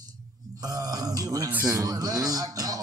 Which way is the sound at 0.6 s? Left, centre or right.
Right.